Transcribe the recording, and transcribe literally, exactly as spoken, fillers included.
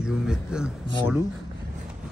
Yuvmaydi molu.